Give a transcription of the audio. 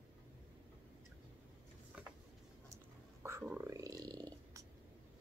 Creak.